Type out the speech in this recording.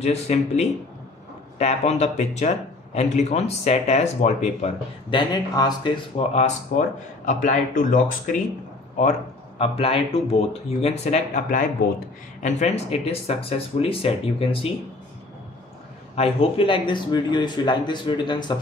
Just simply tap on the picture and click on set as wallpaper. Then it asks for apply to lock screen or apply to both. You can select apply both, and friends, it is successfully set. You can see. I hope you like this video. If you like this video, then subscribe.